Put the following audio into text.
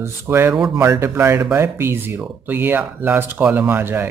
Square root multiplied by P0, तो ये last column आ जाएगा।